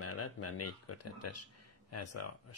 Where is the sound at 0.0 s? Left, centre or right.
Left.